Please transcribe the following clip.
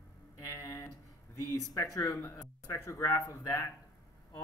And the spectrograph of that.